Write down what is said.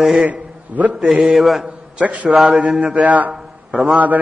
વૃત્તેવ ચક્ષુરાદિજન્યતયા પ્રમાદ.